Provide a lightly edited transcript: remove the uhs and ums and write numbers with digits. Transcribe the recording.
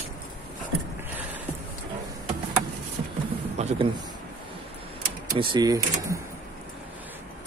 Masukin ini si.